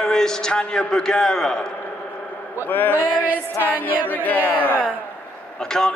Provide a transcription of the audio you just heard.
Where is Tania Bruguera? Where is Tania Bruguera? I can't